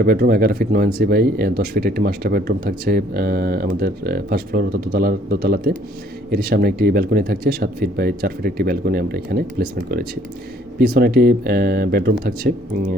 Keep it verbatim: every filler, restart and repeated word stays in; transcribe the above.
Bedroom এগারো fit নয় inch by দশ ফিট একটি মাস্টার বেডরুম থাকছে আমাদের ফার্স্ট ফ্লোর অর্থাৎ দোতলার দোতলাতে। এটির সামনে একটি ব্যালকনি থাকছে, সাত ফিট বাই চার ফিট একটি ব্যালকনি আমরা এখানে প্লেসমেন্ট করেছি। পিছনে একটি বেডরুম থাকছে।